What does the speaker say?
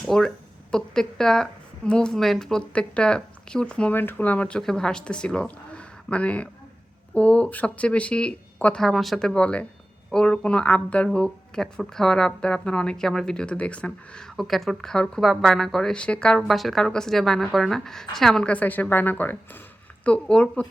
ওর প্রত্যেকটা মুভমেন্ট, প্রত্যেকটা কিউট মোমেন্টগুলো আমার চোখে ভাসতেছিল। মানে ও সবচেয়ে বেশি কথা আমার সাথে বলে। ওর কোনো আবদার হোক, ক্যাটফুড খাওয়ার আবদার, আপনারা অনেকে আমার ভিডিওতে দেখছেন, ও ক্যাটফুড খাওয়ার খুব বায়না করে। সে কারোর বাসার কারোর কাছে যে বায়না করে না, সে আমার কাছে এসে বায়না করে। তো ওর।